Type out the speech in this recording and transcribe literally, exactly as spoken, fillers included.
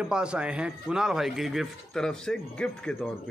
पास आए हैं कुणाल भाई की गिफ्ट तरफ से, गिफ्ट के तौर पे।